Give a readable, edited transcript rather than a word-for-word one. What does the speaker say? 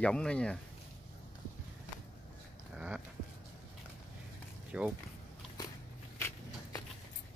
Giống nữa nha. Đó. Chốt.